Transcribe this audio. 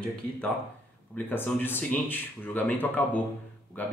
Aqui, tá? A publicação diz o seguinte: o julgamento acabou. O